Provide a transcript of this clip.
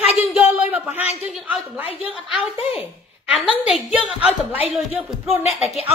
ថាយើងយកលុយមកបង្ហាញអញ្ចឹងយើងឲ្យតម្លៃយើងអត់ឲ្យទេអានឹងដែលយើងអត់ឲ្យតម្លៃលុយយើងពីព្រោះអ្នកដែលគេ។